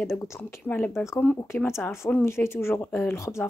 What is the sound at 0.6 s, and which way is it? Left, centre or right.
Speech, left.